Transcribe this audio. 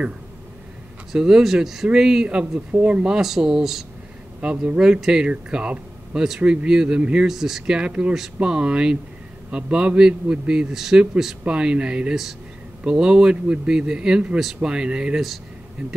So those are three of the four muscles of the rotator cuff. Let's review them. Here's the scapular spine. Above it would be the supraspinatus. Below it would be the infraspinatus. And